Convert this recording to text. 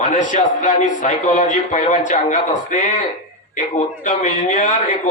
मानसशास्त्र आणि सायकोलॉजी पैलवानच्या अंगात असते. एक उत्तम इंजिनियर, एक.